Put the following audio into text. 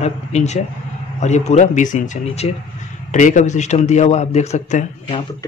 Inch है और ये पूरा 20 इंच है। नीचे ट्रे का भी सिस्टम दिया हुआ आप देख सकते हैं। यहाँ पर।